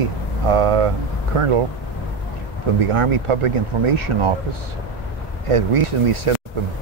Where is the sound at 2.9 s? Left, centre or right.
Right.